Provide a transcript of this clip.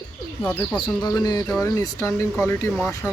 যাদের পছন্দ হবে নিয়ে নিতে পারেন। Standing quality martial.